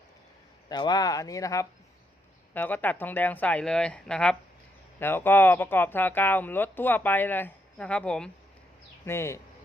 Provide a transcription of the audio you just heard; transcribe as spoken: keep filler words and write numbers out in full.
แต่ว่าอันนี้นะครับ เราก็ตัดทองแดงใส่เลยนะครับ แล้วก็ประกอบทากาวเหมือนรถทั่วไปเลยนะครับผม นี่